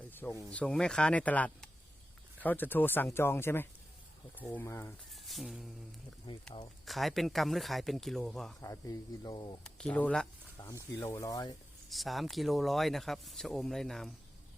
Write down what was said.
ไปส่ง ส่งแม่ค้าในตลาด เขาจะโทรสั่งจองใช่ไหม เขาโทรมา อืม เก็บให้เขา ขายเป็นกำหรือขายเป็นกิโลพ่อ ขายเป็นกิโล กิโลละ 3 กิโล 100 3 กิโล 100นะครับชะอมไร้น้ำ